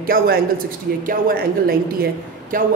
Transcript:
क्या हुआ एंगल 60 है, क्या हुआ एंगल 90 है, क्या हुआ।